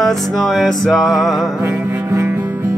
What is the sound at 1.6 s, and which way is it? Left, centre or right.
Music, right.